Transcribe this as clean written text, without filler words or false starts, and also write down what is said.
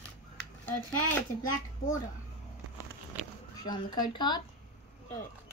Okay, it's a black border. Show them the code card.